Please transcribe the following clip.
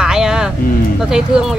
À. Nó thấy thương.